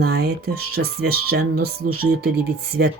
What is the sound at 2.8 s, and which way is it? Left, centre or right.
Speech, right.